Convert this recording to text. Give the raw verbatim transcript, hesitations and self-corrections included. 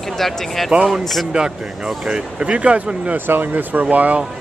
Conducting headphones. Bone conducting, okay. Have you guys been uh, selling this for a while?